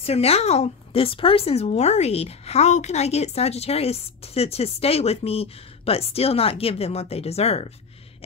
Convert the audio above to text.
So now this person's worried, how can I get Sagittarius to stay with me, but still not give them what they deserve?